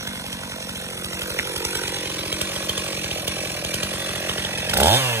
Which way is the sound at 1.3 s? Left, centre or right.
Right.